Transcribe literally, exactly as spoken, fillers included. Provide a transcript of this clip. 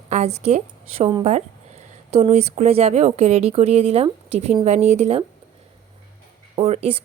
আজকে সোমবার, তনু স্কুলে যাবে, ওকে রেডি করিয়ে দিলাম, টিফিন বানিয়ে দিলাম। ওর।